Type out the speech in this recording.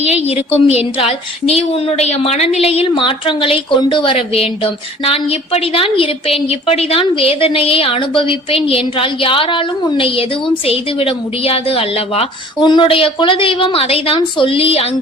இருக்கும் என்றால் நீ உன்னுடைய மனநிலையில் மாற்றங்களை கொண்டு வர வேண்டும். நான் இப்படிதான் இருப்பேன், இப்படிதான் வேதனையை அனுபவிப்பேன் என்றால் யாராலும் உன்னை எதுவும் செய்துவிட முடியாது அல்லவா? உன்னுடைய குலதெய்வம் அதைதான் சொல்லி.